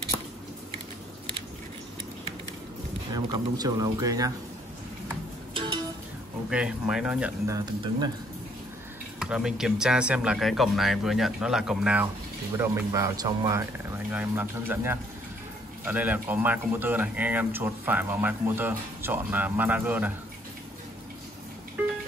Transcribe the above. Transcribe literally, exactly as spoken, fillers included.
Em cắm đúng chiều là ok nhá. Ok, máy nó nhận từng tướng này. Và mình kiểm tra xem là cái cổng này vừa nhận nó là cổng nào. Thì bắt đầu mình vào trong, anh em làm hướng dẫn nhá. Ở đây là có My Computer này, anh em chuột phải vào My Computer, chọn là Manager này.